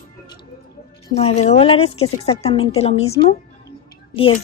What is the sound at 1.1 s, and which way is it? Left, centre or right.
Speech, left.